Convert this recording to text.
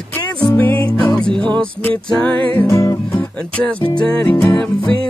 Kisses me as he holds me tight and tells me that everything.